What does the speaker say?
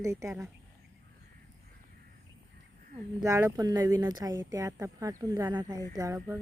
त्याला. जाळं पण नवीनच आहे, ते आता फाटून जाणार आहे जाळं बघ.